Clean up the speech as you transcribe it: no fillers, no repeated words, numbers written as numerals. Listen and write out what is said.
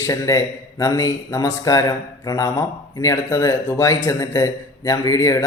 നന്ദി, നമസ്കാരം, പ്രണാമം. ഇനി അടുത്തത് ദുബായി ചെന്നിട്ട് ഞാൻ വീഡിയോ ഇടാം.